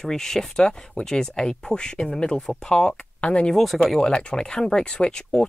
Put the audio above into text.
Shifter, which is a push in the middle for park. And then you've also got your electronic handbrake switch,